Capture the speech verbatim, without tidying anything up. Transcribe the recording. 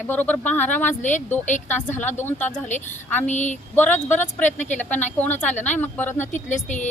बरोबर बारा वाजले, दो एक तास झाला, दोन तास झाले. आम्ही बरंच बरंच प्रयत्न केला, पण नाही, कोणच आलं नाही. मग परत ना तिथलेच ते.